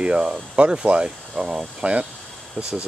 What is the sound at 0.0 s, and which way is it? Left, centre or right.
Speech, centre.